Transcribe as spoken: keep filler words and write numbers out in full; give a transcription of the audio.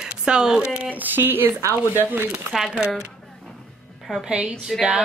So she is, I will definitely tag her her page down.